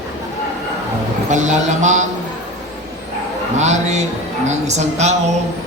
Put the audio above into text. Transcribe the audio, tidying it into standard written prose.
Panlalamang, maaari ng isang tao.